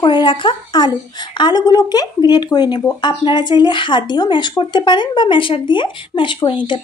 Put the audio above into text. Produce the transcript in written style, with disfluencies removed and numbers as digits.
করে রাখা আলুগুলোকে গ্রেট করে নেব। আপনারা চাইলে হাত দিয়েও ম্যাশ করতে পারেন বা ম্যাশার দিয়ে ম্যাশ করে নিতে পারেন।